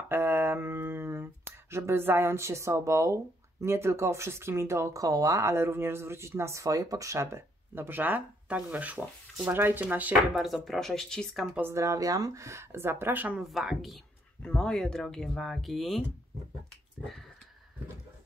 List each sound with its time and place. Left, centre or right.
0.1 s a sound: right
3.6 s speech: right
10.3 s speech: centre
11.6 s speech: right
13.4 s speech: centre
14.4 s speech: centre